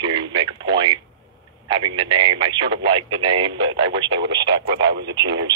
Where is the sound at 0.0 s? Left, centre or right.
Centre.